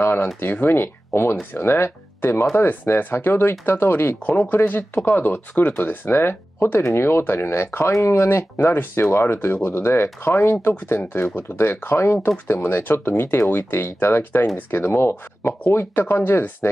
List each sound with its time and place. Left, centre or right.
0.0 s speech: left